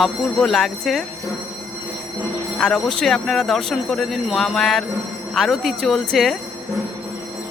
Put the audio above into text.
অপূর্ব লাগছে। আর অবশ্যই আপনারা দর্শন করে নিন, মহামায়ার আরতি চলছে।